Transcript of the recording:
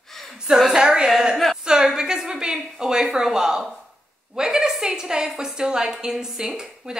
So is Harriet. So because we've been away for a while, we're gonna see today if we're still like in sync with